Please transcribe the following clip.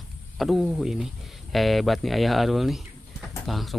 Aduh, ini hebat nih Ayah Arul nih. Langsung.